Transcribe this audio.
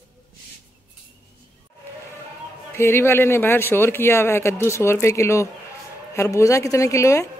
फेरी वाले ने बाहर शोर किया हुआ है, कद्दू 100 रुपये किलो, खरबूजा कितने किलो है?